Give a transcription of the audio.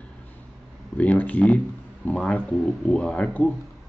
Venho aqui, marco o arco.